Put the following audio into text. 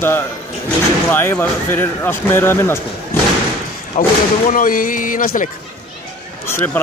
Við séum búin að æfa fyrir allt meira eða minna sko. Á hverju áttu von á í næsta leik? Bara.